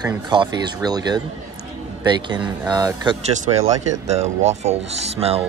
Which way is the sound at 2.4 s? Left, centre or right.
Centre.